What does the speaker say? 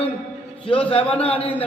CO साहेबांना आणि.